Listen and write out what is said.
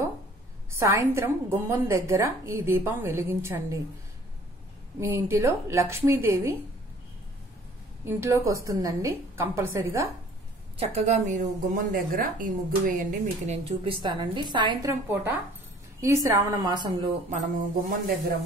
సాయంత్రం గుమ్మం దగ్గర ఈ దీపం వెలిగించండి. మీ ఇంటిలో లక్ష్మీదేవి ఇంట్లోకి వస్తుందండి కంపల్సరిగా. చక్కగా మీరు గుమ్మం దగ్గర ఈ ముగ్గు వేయండి, మీకు నేను చూపిస్తానండి. సాయంత్రం పూట ఈ శ్రావణ మాసంలో మనము గుమ్మం దగ్గర.